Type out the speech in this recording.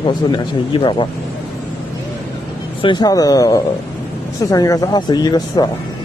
说是2100万，剩下的四川应该是21个市啊。